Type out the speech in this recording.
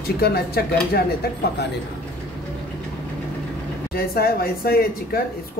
Chicken अच्छा गल जाने तक पका लेना। जैसा है वैसा ही है चिकन, इसको।